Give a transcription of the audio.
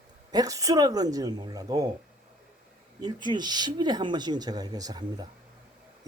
백수라 그런지는 몰라도 일주일 10일에 한 번씩은 제가 이것을 합니다.